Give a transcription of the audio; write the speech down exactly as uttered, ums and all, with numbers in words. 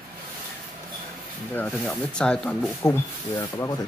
Đây là thương hiệu Mitsai toàn bộ khung thì các bác có thể.